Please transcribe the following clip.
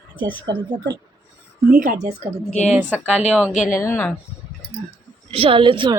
Adjust करत जातं मी का अडजस्ट करत? सकाळी गेलेलं ना शाळेत.